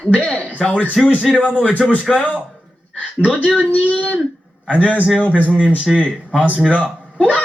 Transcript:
네. 자, 우리 지훈 씨 이름 한번 외쳐보실까요? 노지훈님. 안녕하세요, 배송림 씨. 반갑습니다. 우와!